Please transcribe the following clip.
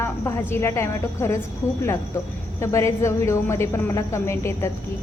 भाजीला टॅमॅटो खरंच खूप लागतो. तर बरेच व्हिडिओमध्ये पण मला कमेंट येतात की.